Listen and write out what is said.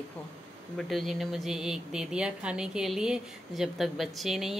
देखो बिट्टू जी ने मुझे एक दे दिया खाने के लिए, जब तक बच्चे नहीं।